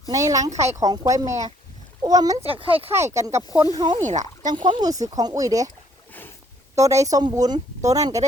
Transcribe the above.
ในรังไข่ของควายแม่ ว่ามันจะคล้ายๆ กันกับคนเฮานี่ล่ะ จั่งความรู้สึกของอุ้ยเด้ ตัวใดสมบูรณ์ ตัวนั้นก็ได